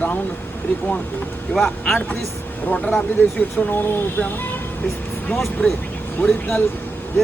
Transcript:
Round, ત્રિકોણ એવા 8 piece rotor આપી દઈશું 199 રૂપિયામાં. Snow spray original જે.